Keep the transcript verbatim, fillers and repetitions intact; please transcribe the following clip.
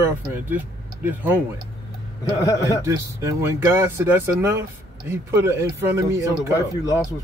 Girlfriend, just, just hoeing. And, and just and when God said that's enough, He put her in front of me. So, so the wife you lost was.